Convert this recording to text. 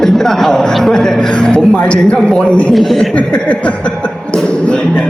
เปล่า ไม่ผมหมายถึงข้างบนนี้ เหมือนจะ